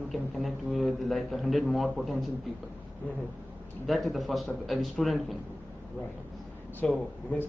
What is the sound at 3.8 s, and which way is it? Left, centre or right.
A man's voice, centre.